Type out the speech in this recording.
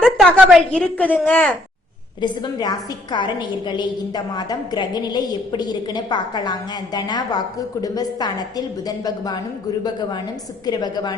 தகவல் இருக்குதுங்க. ரிஷபம் ராசிக்கார நேயர்களே, இந்த மாதம் கிரகநிலை எப்படி இருக்குன்னு பார்க்கலாங்க. தன வாக்கு குடும்பஸ்தானத்தில் புதன் பகவானும் குரு பகவானும் சுக்கிர பகவானும்.